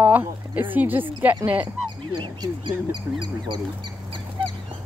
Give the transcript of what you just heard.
Is he just getting it? Yeah, he's getting it from everybody.